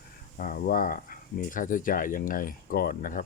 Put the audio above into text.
ว่ามีค่าใช้จ่ายยังไงก่อนนะครับ